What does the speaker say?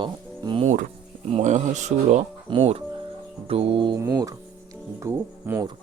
মুর, ময়হসুর মুর, ডুমুর, ডুমুর।